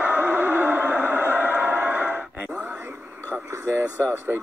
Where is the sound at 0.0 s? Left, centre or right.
Right.